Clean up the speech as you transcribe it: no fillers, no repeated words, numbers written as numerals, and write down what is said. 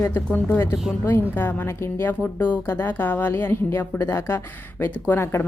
వెతుక్కుంటూ వెతుక్కుంటూ ఇంకా మనకి ఇండియా ఫుడ్ కదా కావాలి అని ఇండియా ఫుడ్ దాకా వెతుక్కొని అక్కడ.